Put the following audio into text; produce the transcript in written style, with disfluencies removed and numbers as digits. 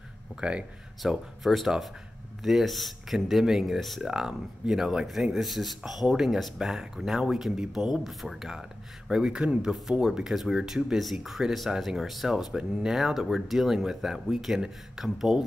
Okay? So first off, this condemning, this, thing, this is holding us back. Now we can be bold before God, right? We couldn't before because we were too busy criticizing ourselves. But now that we're dealing with that, we can come boldly.